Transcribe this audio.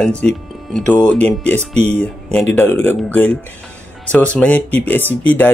Unzip untuk game PSP yang dia download dekat Google. So sebenarnya PPSSPP dah.